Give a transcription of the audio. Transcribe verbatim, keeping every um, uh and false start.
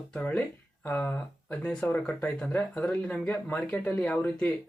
ತಗೊಳ್ಳಿ, ಹದಿನೈದು ಸಾವಿರ ಕಟ್ಟಾಯ್ತಂದ್ರೆ ಅದರಲ್ಲಿ ನಮಗೆ ಮಾರ್ಕೆಟಲ್ಲಿ ಯಾವ ರೀತಿ.